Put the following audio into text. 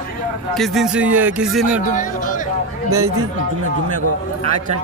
किस दिन से ये, किस दिन बही थी? जुम्मे को आज।